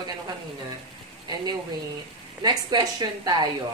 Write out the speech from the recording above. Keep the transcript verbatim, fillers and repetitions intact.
Ano kanina. Anyway, next question tayo.